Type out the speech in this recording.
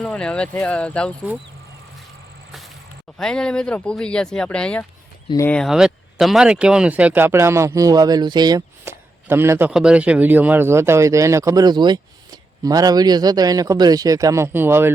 ને હવે જાઉં છું. ફાઇનલી મિત્રો, પૂગી ગયા છીએ આપણે અહીંયા. ને હવે તમારે કહેવાનું છે કે આપણે આમાં શું વાવેલું છે એમ. તમને તો ખબર હશે, વિડીયો મારો જોતા હોય તો એને ખબર જ હોય, મારા વિડીયો જોતા હોય એને ખબર હશે કે આમાં શું વાવેલું.